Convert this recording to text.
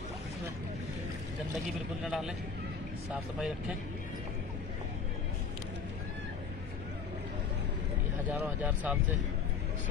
इसमें गंदगी बिल्कुल न डालें, साफ सफाई रखें। ये हजारों हजार साल से।